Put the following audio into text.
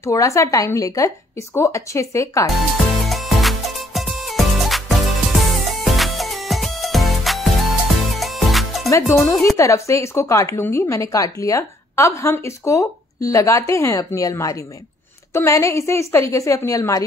थोड़ा सा टाइम लेकर इसको अच्छे से काट लीजिए। मैं दोनों ही तरफ से इसको काट लूंगी। मैंने काट लिया। अब हम इसको लगाते हैं अपनी अलमारी में। तो मैंने इसे इस तरीके से अपनी अलमारी